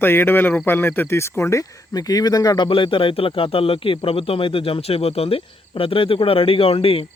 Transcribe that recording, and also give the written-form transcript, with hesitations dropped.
7,000 రూపాయలనైతే తీసుకోండి. మీకు ఈ విధంగా డబ్బులు అయితే రైతుల ఖాతాల్లోకి ప్రభుత్వం అయితే జమ చేయబోతోంది. ప్రతి రైతు కూడా రెడీగా ఉండి.